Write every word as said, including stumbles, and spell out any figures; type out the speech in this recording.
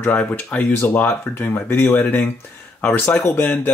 Drive, which I use a lot for doing my video editing. A recycle bin,